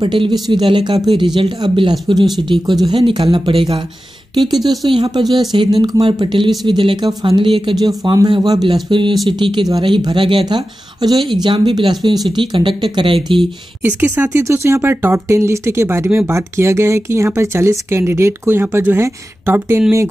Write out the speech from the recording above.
पटेल विश्वविद्यालय का भी रिजल्ट अब बिलासपुर यूनिवर्सिटी को जो है निकालना पड़ेगा, क्योंकि दोस्तों यहाँ पर जो है शहीद नंद कुमार पटेल विश्वविद्यालय का फाइनल ईयर का जो फॉर्म है वह बिलासपुर यूनिवर्सिटी के द्वारा ही भरा गया था और जो है एग्जाम भी बिलासपुर यूनिवर्सिटी कंडक्ट कराई थी। इसके साथ ही दोस्तों यहाँ पर टॉप 10 लिस्ट के बारे में बात किया गया है कि यहाँ पर 40 कैंडिडेट को यहाँ पर जो है टॉप 10 में।